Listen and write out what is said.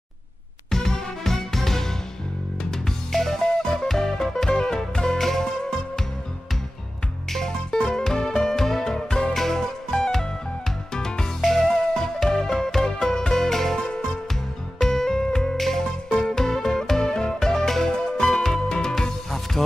Αυτό.